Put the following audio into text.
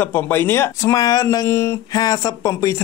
98នាក់ ស្មើនឹង57។